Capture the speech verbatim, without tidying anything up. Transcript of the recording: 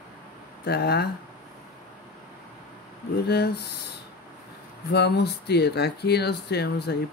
Tá? Vamos ter, aqui nós temos aí.